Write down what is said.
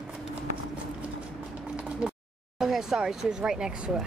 Okay, sorry, she was right next to it.